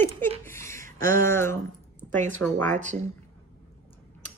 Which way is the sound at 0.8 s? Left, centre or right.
Right.